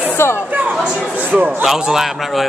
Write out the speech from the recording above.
Sup? That was a lie. I'm not really.